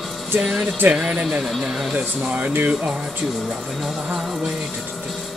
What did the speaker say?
That's my new R2 robbing on the highway.